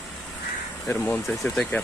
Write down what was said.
এর মন চাইছে তাই।